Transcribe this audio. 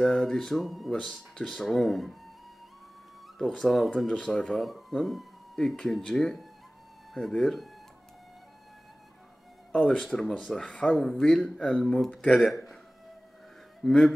96. 96. Sayfanın ikinci nedir? Alıştırması. Havvil el mübtede.